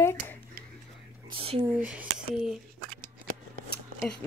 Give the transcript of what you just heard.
To see if